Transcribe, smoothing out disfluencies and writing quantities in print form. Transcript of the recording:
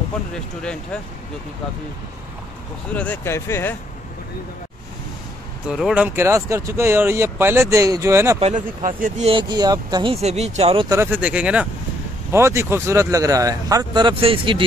Open restaurant है जो कि काफ़ी खूबसूरत है, कैफ़े है। तो रोड हम क्रॉस कर चुके हैं और ये पैलेस जो है ना, पैलेस की खासियत ये है कि आप कहीं से भी चारों तरफ से देखेंगे ना, बहुत ही खूबसूरत लग रहा है। हर तरफ से इसकी।